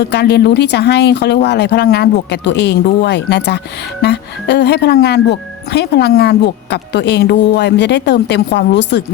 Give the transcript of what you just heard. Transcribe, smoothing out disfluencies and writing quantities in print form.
การเรียนรู้ที่จะให้เขาเรียกว่าอะไรพลังงานบวกแก่ตัวเองด้วยนะจ๊ะนะให้พลังงานบวกกับตัวเองด้วย มันจะได้เติมเต็มความรู้สึก